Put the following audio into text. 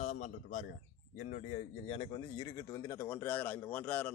தான் பண்ணுறது பாருங்கள். எனக்கு வந்து இருக்கிறது வந்து நான் 1.5 ஏக்கரா. இந்த 1.5 ஏக்கரா.